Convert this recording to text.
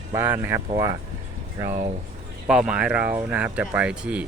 บ้านนะครับ เพราะว่า เราเป้าหมายเรานะครับจะไปที่